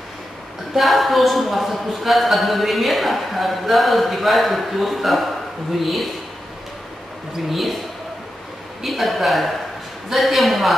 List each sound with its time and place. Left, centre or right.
0.7 s a man's voice: centre
7.3 s a man's voice: centre
8.8 s a man's voice: centre